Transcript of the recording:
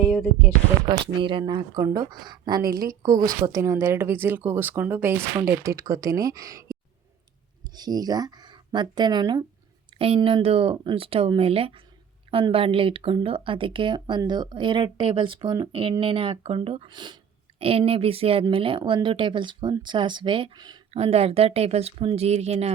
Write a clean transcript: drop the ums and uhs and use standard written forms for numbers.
ಬೇಯೋದಕ್ಕೆ ಎಷ್ಟು ಬೇಕೋ ಅಷ್ಟು ನೀರನ್ನು ಹಾಕ್ಕೊಂಡು ನಾನಿಲ್ಲಿ ಕೂಗಿಸ್ಕೊತೀನಿ. ಒಂದೆರಡು ವಿಸಿಲ್ ಕೂಗಿಸ್ಕೊಂಡು ಬೇಯಿಸ್ಕೊಂಡು ಎತ್ತಿಟ್ಕೋತೀನಿ. ಈಗ ಮತ್ತೆ ನಾನು ಇನ್ನೊಂದು ಸ್ಟವ್ ಮೇಲೆ ಒಂದು ಬಾಣಲೆ ಇಟ್ಕೊಂಡು ಅದಕ್ಕೆ ಒಂದು 2 ಟೇಬಲ್ ಸ್ಪೂನ್ ಎಣ್ಣೆನ ಹಾಕ್ಕೊಂಡು, ಎಣ್ಣೆ ಬಿಸಿ ಆದಮೇಲೆ 1 ಟೇಬಲ್ ಸ್ಪೂನ್ ಸಾಸಿವೆ, ಒಂದು ಅರ್ಧ ಟೇಬಲ್ ಸ್ಪೂನ್ ಜೀರಿಗೆನ.